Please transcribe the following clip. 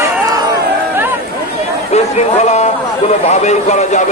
বিশৃঙ্খলা কোনোভাবেই করা যাবে।